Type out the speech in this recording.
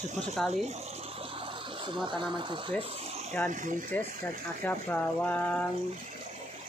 Subur sekali semua tanaman kubis dan buncis, dan ada bawang.